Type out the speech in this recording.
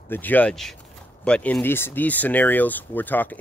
The judge. But in these scenarios, we're talking.